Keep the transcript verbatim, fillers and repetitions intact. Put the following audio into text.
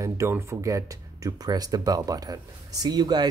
And don't forget to press the bell button. See you guys.